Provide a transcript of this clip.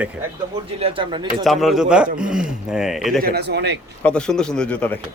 দেখেন একদম অরিজিনাল চামড়া, এই চামড়ার জুতা। হ্যাঁ, এই দেখেন আছে অনেক কত সুন্দর সুন্দর জুতা দেখেন।